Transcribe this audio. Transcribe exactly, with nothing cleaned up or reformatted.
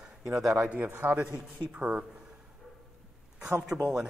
You know, that idea of how did he keep her comfortable and